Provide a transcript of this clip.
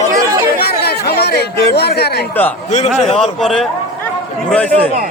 আমাদের ডেট দিছে 3টা, দেওয়ার পরে ঘুরাইছে।